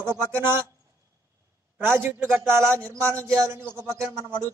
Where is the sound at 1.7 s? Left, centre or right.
Right.